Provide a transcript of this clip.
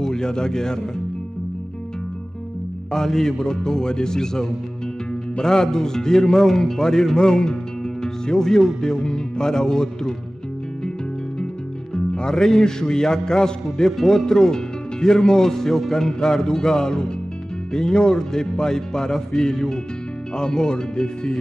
Folha da guerra. Ali brotou a decisão. Brados de irmão para irmão, se ouviu de um para outro. A rincho e a casco de potro firmou seu cantar do galo. Penhor de pai para filho, amor de filho.